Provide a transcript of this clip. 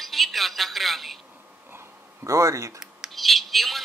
Снята с охраны. Говорит. Система.